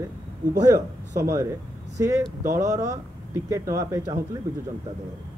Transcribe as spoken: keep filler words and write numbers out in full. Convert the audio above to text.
ଉଭୟ ସମୟରେ ସେ ଦଳର ଟିକେଟ୍ ନେବା ପାଇଁ ଚାହୁଁଥିଲେ ବିଜୁ ଜନତା ଦଳର।